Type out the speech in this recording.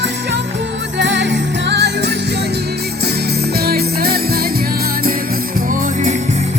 Що буде, і знаю, що ні, най це знання не зашкодить.